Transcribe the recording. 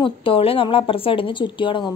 മുത്തോള് നമ്മൾ അപ്പുറ സൈഡിൽ നിന്ന് ചുറ്റി തുടങ്ങും.